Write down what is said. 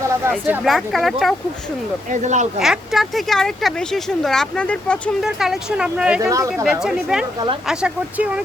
এই যে ব্ল্যাক কালারটাও খুব সুন্দর। এই যে লাল কালার। একটার থেকে আরেকটা বেশি সুন্দর। আপনাদের পছন্দের কালেকশন আপনারা এখান থেকে বেছে নেবেন। আশা করছি অনেক।